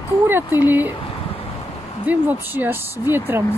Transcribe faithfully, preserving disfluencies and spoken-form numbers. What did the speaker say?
Курят или дым вообще аж ветром.